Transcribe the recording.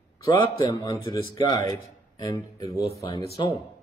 Drop them onto this guide and it will find its home.